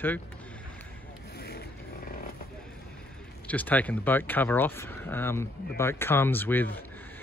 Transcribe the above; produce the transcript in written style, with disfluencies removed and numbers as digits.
Just taking the boat cover off. The boat comes with